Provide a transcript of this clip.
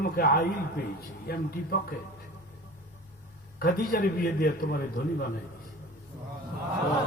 তোমাকে আইল পেয়েছি, এমটি পকেট। খাদিজার বিয়ে দিয়ে তোমার ধনী বানাই দিছি।